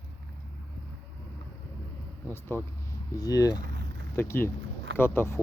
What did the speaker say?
Ось так. Є такі катафоти.